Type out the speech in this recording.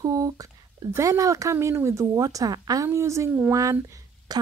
Cook. Then I'll come in with water. I'm using 1 cup.